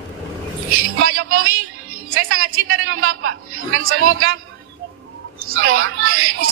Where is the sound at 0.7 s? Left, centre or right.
Right.